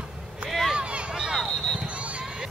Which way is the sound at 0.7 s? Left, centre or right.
Right.